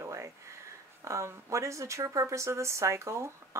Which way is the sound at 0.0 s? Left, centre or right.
Right.